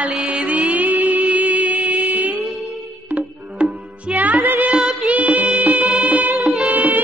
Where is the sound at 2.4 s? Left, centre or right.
Centre.